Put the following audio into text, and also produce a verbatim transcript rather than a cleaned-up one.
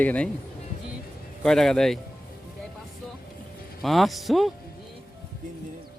নেই? কয় টাকা দেয়? পাঁচশো।